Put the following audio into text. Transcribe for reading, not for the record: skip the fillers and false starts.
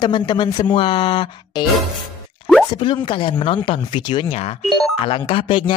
Teman-teman semua, eits, sebelum kalian menonton videonya, alangkah baiknya.